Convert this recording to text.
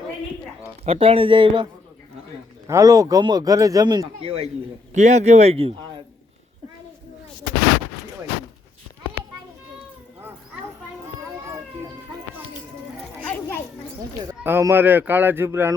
અટાણી જાય એવા. હાલો, ઘરે જમીન. કેવાય ગયું છે. ક્યાં કહેવાય ગયું? આ અમારે કાળા જીબરા.